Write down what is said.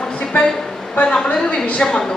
Municipal ഇപ്പം നമ്മളൊരു revision വന്നു.